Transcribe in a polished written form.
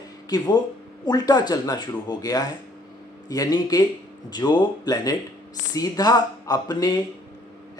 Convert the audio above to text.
कि वो उल्टा चलना शुरू हो गया है, यानी कि जो प्लेनेट सीधा अपने